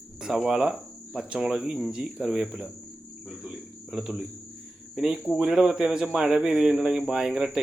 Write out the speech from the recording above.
സവാള, പച്ചമുളക്, ഇഞ്ചി, കറിവേപ്പില, വെളുത്തുള്ളി. പിന്നെ ഈ കൂരിയുടെ പ്രത്യേകത വെച്ചാൽ മഴ പെയ്ത് കഴിഞ്ഞിട്ടുണ്ടെങ്കിൽ ഭയങ്കര.